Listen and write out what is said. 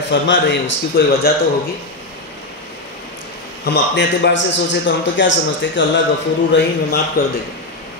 फरमा रहे हैं उसकी कोई वजह तो होगी। हम अपने एतबार से सोचे तो हम तो क्या समझते हैं कि अल्लाह गफूर रहीम है, माफ़ कर देगा।